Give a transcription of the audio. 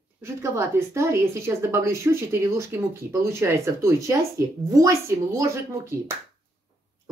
Жидковатые стали, я сейчас добавлю еще 4 ложки муки. Получается в той части 8 ложек муки.